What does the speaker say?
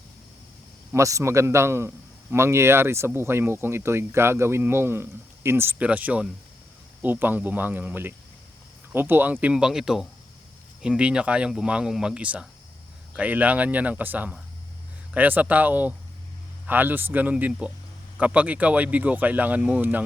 Mas magandang mangyayari sa buhay mo kung ito'y gagawin mong inspirasyon upang bumangon muli. Opo, ang timbang ito, hindi niya kayang bumangong mag-isa. Kailangan niya ng kasama. Kaya sa tao, halos ganun din po. Kapag ikaw ay bigo, kailangan mo ng